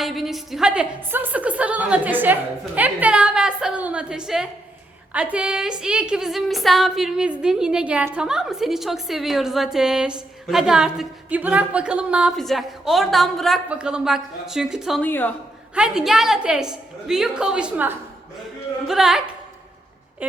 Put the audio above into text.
Sahibini istiyor. Hadi sımsıkı sarılın Hadi, hep Ateş'e. beraber sarılın. Hep beraber sarılın Ateş'e. Ateş, iyi ki bizim misafirimizdin. Yine gel, tamam mı? Seni çok seviyoruz Ateş. Hadi artık bir bırak bakalım ne yapacak. Oradan bırak bakalım bak. Çünkü tanıyor. Hadi gel Ateş. Büyük kavuşma. Bırak.